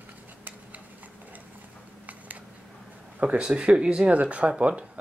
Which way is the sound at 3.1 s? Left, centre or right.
Right.